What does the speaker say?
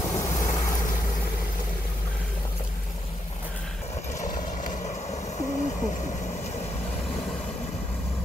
(no speech)